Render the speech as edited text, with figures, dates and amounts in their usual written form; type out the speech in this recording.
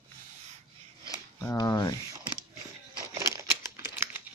Rồi.